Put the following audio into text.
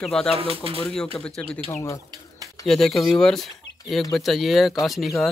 के बाद आप लोग को मुर्गियों के बच्चे भी दिखाऊंगा। ये देखें व्यूअर्स, एक बच्चा ये है कासनी का।